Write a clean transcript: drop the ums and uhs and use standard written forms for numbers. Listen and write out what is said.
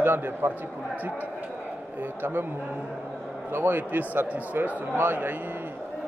Des partis politiques, et quand même nous avons été satisfaits. Seulement il y a eu